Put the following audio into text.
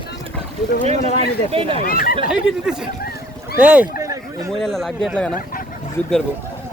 এই মহিলা life jacket লাগা না, জুত করবো।